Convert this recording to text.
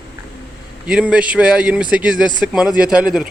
25 veya 28 de sıkmanız yeterlidir.